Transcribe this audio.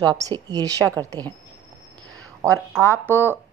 आपसे ईर्ष्या करते हैं और आप।